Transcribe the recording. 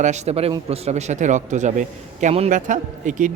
আসতে পারে এবং প্রস্রাবের সাথে রক্ত যাবে। কেমন ব্যথা? এই কিডনি।